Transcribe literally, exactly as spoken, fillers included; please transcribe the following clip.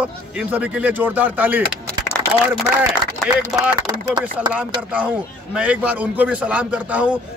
इन सभी के लिए जोरदार ताली। और मैं एक बार उनको भी सलाम करता हूं, मैं एक बार उनको भी सलाम करता हूं।